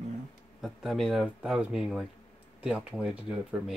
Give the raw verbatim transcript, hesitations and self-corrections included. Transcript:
Yeah. But, I mean, I, I was meaning like the optimal way to do it for me.